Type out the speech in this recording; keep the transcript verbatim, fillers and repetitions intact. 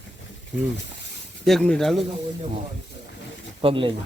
હમ એક મિનિટ હાલો તો. હા, પગ લેજો.